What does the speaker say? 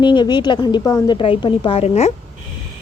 நீங்கள் வீட்டில் கண்டிப்பாக வந்து ட்ரை பண்ணி பாருங்கள்.